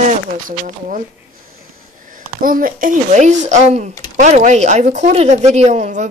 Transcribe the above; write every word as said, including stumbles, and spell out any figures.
There was another one. Um, anyways, um, by the way, I recorded a video on